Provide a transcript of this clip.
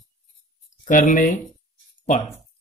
करने पर।